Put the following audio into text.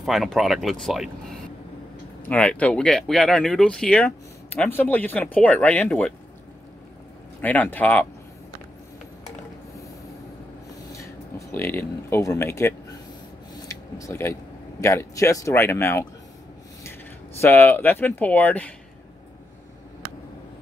Final product looks like. All right, so we got our noodles here. I'm simply just going to pour it right into it, right on top. Hopefully I didn't overmake it. Looks like I got it just the right amount. So that's been poured.